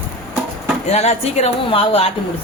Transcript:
இது நல்லா சீக்கிரமும் மாவு ஆட்டி முடிச்சு.